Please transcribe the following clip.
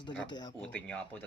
Dagitoy, Apo. Rab-utenyo, Apo.